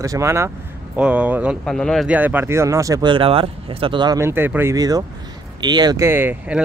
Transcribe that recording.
Semana o cuando no es día de partido no se puede grabar, está totalmente prohibido. Y en el